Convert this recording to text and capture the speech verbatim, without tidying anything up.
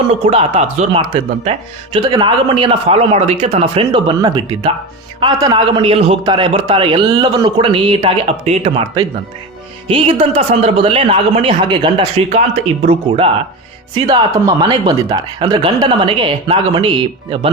ಕೂಡ ಆತ ಅಬ್ಸರ್ವ್ ಮಾಡ್ತಾ ಇದ್ದಂತೆ. ಜೊತೆಗೆ ನಾಗಮಣಿಯನ್ನ ಫಾಲೋ ಮಾಡೋದಕ್ಕೆ ತನ್ನ ಫ್ರೆಂಡ್ ಒಬ್ಬನ್ನ ಬಿಟ್ಟಿದ್ದ. ಆತ ನಾಗಮಣಿ ಎಲ್ಲಿ ಹೋಗ್ತಾರೆ, ಬರ್ತಾರೆ, ಎಲ್ಲವನ್ನು ಕೂಡ ನೀಟಾಗಿ ಅಪ್ಡೇಟ್ ಮಾಡ್ತಾ ಇದ್ದಂತೆ. ಹೀಗಿದ್ದಂಥ ಸಂದರ್ಭದಲ್ಲೇ ನಾಗಮಣಿ ಹಾಗೆ ಗಂಡ ಶ್ರೀಕಾಂತ್ ಇಬ್ಬರು ಕೂಡ ಸೀದಾ ತಮ್ಮ ಮನೆಗೆ ಬಂದಿದ್ದಾರೆ. ಅಂದ್ರೆ ಗಂಡನ ಮನೆಗೆ ನಾಗಮಣಿ ಬಂದ.